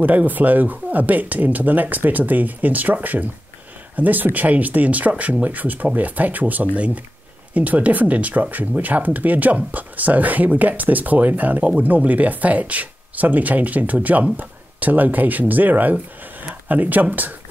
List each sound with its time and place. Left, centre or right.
0.0 s speech: right